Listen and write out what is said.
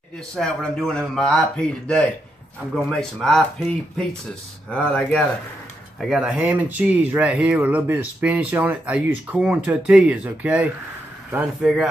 Check this out, what I'm doing in my IP today. I'm gonna make some IP pizzas. All right, I got a ham and cheese right here with a little bit of spinach on it. I use corn tortillas, okay? Trying to figure out